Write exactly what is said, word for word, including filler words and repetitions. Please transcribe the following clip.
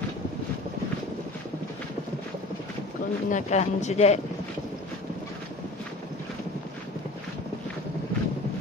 こんな感じで。